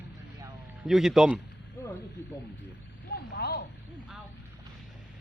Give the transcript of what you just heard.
อยู่ขี้ตม เออ อยู่ขี้ตมสิ งุ้มเอา งุ้มเอา